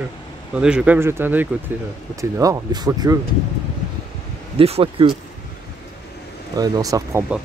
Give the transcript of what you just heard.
Attendez, je vais quand même jeter un œil côté nord. Des fois que. Des fois que. Ouais, non, ça reprend pas.